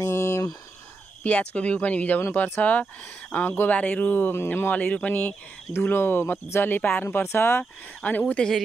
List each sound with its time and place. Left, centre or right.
0.0 s a sound: left
1.2 s speech: left
8.0 s speech: left